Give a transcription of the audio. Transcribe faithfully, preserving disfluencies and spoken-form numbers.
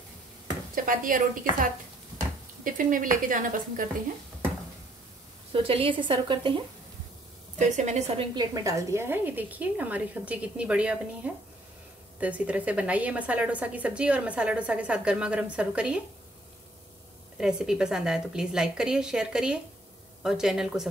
चपाती या रोटी के साथ टिफिन में भी लेके जाना पसंद करते हैं। सो चलिए इसे सर्व करते हैं। तो इसे मैंने सर्विंग प्लेट में डाल दिया है। ये देखिए हमारी सब्जी कितनी बढ़िया बनी है। तो इसी तरह से बनाइए मसाला डोसा की सब्जी और मसाला डोसा के साथ गर्मा गर्म सर्व करिए। रेसिपी पसंद आए तो प्लीज़ लाइक करिए, शेयर करिए और चैनल को।